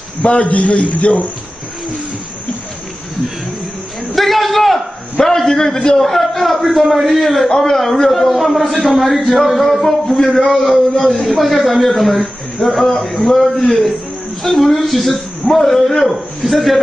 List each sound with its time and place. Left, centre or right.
0.2 s a man's voice: left
4.1 s a sound: centre
5.2 s a man's voice: centre
10.6 s a man's voice: centre
13.1 s a man's voice: left
13.7 s a man's voice: centre